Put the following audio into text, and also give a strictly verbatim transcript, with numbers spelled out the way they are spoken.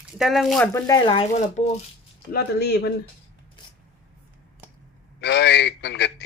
แต่ละงวดเพิ่นได้หลายบ่ล่ะปู่ลอตเตอรี่เพิ่น เอ้ยมันก็